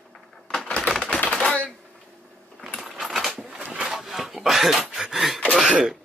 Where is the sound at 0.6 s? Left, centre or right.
Left.